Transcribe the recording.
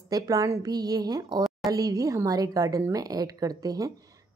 Plant भी ये हैं और हरियाली भी हमारे गार्डन में ऐड करते हैं।